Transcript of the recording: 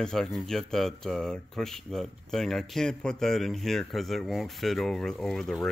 I can get that cushion, that thing. I can't put that in here because it won't fit over the